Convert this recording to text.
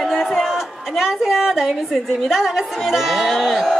안녕하세요. 안녕하세요. 나이미스 은지입니다. 반갑습니다. 네.